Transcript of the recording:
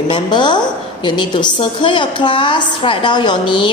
Remember, you need to circle your class, write down your name.